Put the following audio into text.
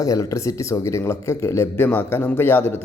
Electricity സൗകര്യങ്ങളൊക്കെ ലഭ്യമാക്കാൻ നമുക്ക് യാതൊരു.